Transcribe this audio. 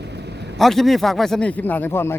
เอาคลิปนี้ฝากไว้สักนี้คลิปหน้าจังพรไหม